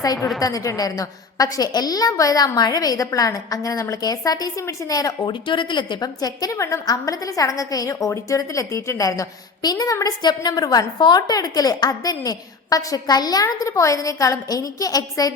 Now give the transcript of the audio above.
ആയിട്ട് എടുത്തു തന്നിട്ടുണ്ടായിരുന്നു. പക്ഷെ എല്ലാം പോയത് ആ മഴ പെയ്തപ്പോഴാണ്. അങ്ങനെ നമ്മൾ KSRTC പിടിച്ച് നേരെ ഓഡിറ്റോറിയത്തിലെത്തിയപ്പം ചെക്കനും പെണ്ണും അമ്പലത്തിലെ ചടങ്ങൊക്കെ കഴിഞ്ഞ് ഓഡിറ്റോറിയത്തിൽ എത്തിയിട്ടുണ്ടായിരുന്നു. പിന്നെ നമ്മുടെ step number 1 photo എടുക്കല് അതന്നെ. പക്ഷെ കല്യാണത്തിന് പോയതിനേക്കാളും എനിക്ക് എക്സൈറ്റ്മെന്റ്.